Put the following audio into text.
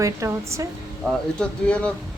এটা হচ্ছে এটা 2 আনা।